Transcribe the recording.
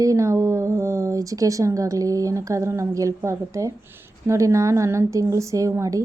ನಾವು ಎಜುಕೇಷನ್ಗಾಗಲಿ ಏನಕ್ಕಾದರೂ ನಮ್ಗೆ ಎಲ್ಪ್ ಆಗುತ್ತೆ. ನೋಡಿ, ನಾನು 11 ತಿಂಗಳು ಸೇವ್ ಮಾಡಿ.